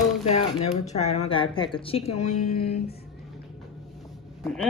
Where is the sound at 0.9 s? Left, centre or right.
Left.